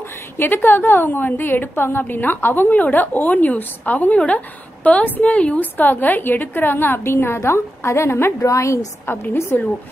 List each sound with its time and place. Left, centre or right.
0.4 s a woman's voice: left
9.0 s a woman's voice: left